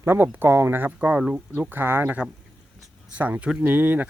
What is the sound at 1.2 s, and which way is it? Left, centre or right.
Speech, centre.